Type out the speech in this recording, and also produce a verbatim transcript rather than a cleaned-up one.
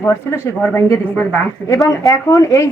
ঘর ছিল, সেই ঘর ভেঙে দিচ্ছে এবং এখন এই।